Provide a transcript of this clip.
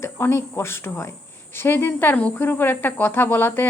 অনেক কষ্ট হয়। সেই দিন তার মুখের উপর একটা কথা বলাতে।